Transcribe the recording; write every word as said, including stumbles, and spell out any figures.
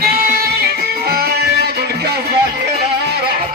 يا أبو الكفة.